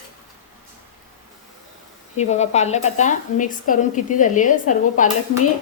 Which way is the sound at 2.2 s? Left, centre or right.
Centre.